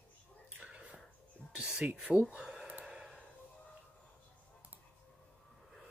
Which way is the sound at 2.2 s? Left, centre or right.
Right.